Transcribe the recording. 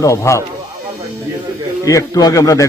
অভাব। এই একটু আগে আমরা।